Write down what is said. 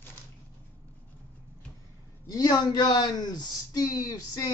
Young Guns, Steve St.